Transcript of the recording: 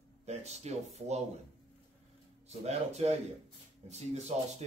That's still flowing. So that'll tell you. And see this all still.